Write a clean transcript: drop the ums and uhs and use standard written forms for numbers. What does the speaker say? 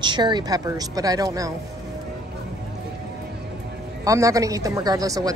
Cherry peppers, but I don't know. I'm not going to eat them regardless of what